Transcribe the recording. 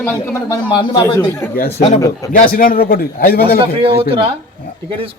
మనకి అన్ని మాపైతాయి. Gas cylinder ఒకటి 500. Free అవుతురా ticket.